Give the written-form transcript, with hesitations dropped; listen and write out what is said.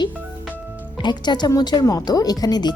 1 চা চামচের মতো এখানে।